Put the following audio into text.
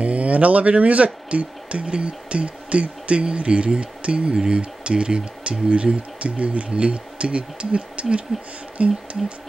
And elevator music!